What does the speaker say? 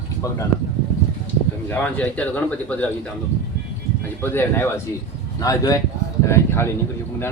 બગદાણા. તો એમ જવાનું છે. અત્યારે ગણપતિ પધરાવી દીધા. આમ તો હજી પધરાવીને આવ્યા છીએ, નાહી ધોઈ હવે અહીંથી હાલી નીકળી. બગદાણા.